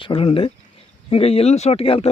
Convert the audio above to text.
చూడండి, ఇంకా వెళ్ళిన చోటుకి వెళ్తే.